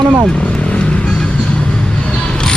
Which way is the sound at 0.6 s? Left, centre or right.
Left.